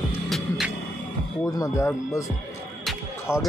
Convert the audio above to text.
पूछ मत यार, बस खा के।